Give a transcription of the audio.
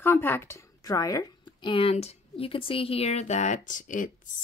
compact dryer, and you can see here that it's